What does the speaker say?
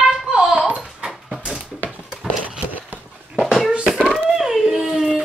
Oh. You're so.